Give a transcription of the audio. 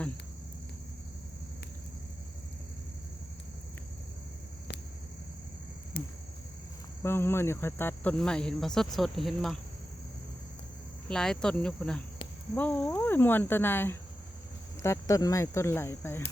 เบิ่งมื้อนี้ข่อยตัดต้นไม้เห็นบ่สดๆ เห็นบ่ หลายต้นอยู่พุ้นน่ะ โอ้ย ม่วนตะนาย ตัดต้นไม้ต้นไหลไป